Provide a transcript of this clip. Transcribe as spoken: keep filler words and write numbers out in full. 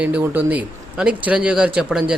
నిండి ఉంటుంది అని చిరంజీవి గారు చెప్పడం జరిగింది.